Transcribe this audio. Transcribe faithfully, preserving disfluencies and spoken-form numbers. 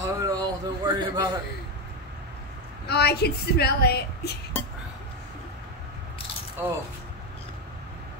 Have it all. Don't worry about it. Oh, I can smell it. Oh.